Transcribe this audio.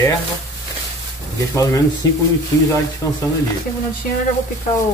Erva. Deixa mais ou menos 5 minutinhos já descansando ali. 5 minutinhos eu já vou picar.